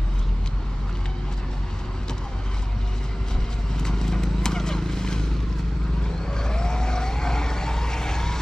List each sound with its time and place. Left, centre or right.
3.7 s horse: centre
6.3 s vehicle: centre